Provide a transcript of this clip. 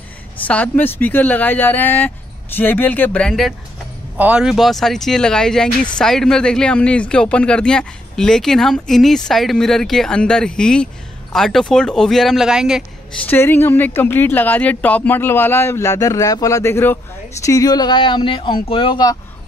साथ में स्पीकर लगाए जा रहे हैं JBL के ब्रांडेड, और भी बहुत सारी चीज़ें लगाई जाएंगी। साइड मिरर देख लिया हमने, इसके ओपन कर दिया, लेकिन हम इन्हीं साइड मिरर के अंदर ही auto fold OVRM लगाएंगे। स्टीयरिंग हमने कंप्लीट लगा दिया, टॉप मॉडल वाला, लेदर रैप वाला देख रहे हो। स्टीरियो लगाया हमने ओंकोयो का।